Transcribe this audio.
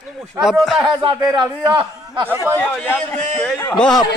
A da rezadeira ali, ó. Mas,